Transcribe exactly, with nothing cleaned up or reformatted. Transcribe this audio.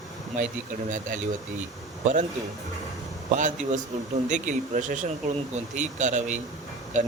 माहिती कळवण्यात आली होती. परंतु पाच दिवस उलटून देखील प्रशासनाकडून कोणतीही कारवाई.